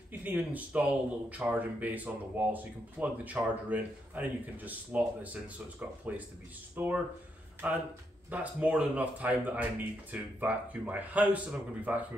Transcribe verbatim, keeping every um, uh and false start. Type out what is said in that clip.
You can even install a little charging base on the wall so you can plug the charger in and then you can just slot this in so it's got a place to be stored. And that's more than enough time that I need to vacuum my house if I'm gonna be vacuuming.